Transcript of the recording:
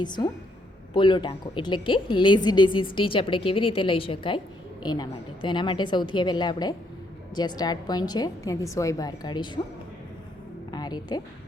શું પોલો ટાંકો એટલે કે lazy daisy stitch આપણે કેવી રીતે લઈ શકાય એના માટે. તો એના માટે સૌથી પહેલાં આપણે જ્યાં સ્ટાર્ટ પોઈન્ટ છે ત્યાંથી સોય બહાર કાઢીશું આ રીતે.